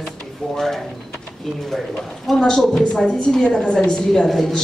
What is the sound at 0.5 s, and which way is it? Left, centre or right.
A man's voice, centre.